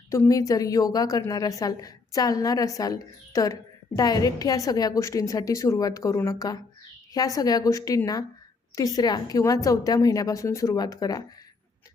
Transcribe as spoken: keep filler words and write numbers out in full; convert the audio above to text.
तुम्ही जर योगा करणार असाल, चालणार असाल तर डायरेक्ट ह्या सगळ्या गोष्टींसाठी सुरुवात करू नका. ह्या सगळ्या गोष्टींना तिसऱ्या किंवा चौथ्या महिन्यापासून सुरुवात करा.